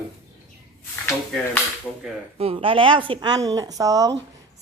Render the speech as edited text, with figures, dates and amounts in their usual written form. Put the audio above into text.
ของแกของแก ได้แล้ว10 อันสอง